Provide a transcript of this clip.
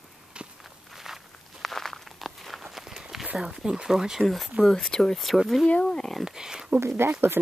So thanks for watching this Lewis Tourist Tour video, and we'll be back with